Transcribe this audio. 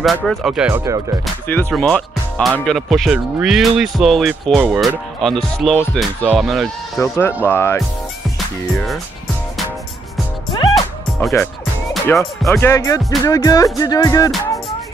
Backwards? Okay. You see this remote? I'm gonna push it really slowly forward on the slowest thing. So I'm gonna tilt it like here. Okay. Yeah, okay, good. You're doing good. You're doing good.